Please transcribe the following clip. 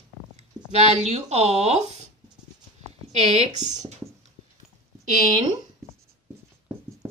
Value of x in.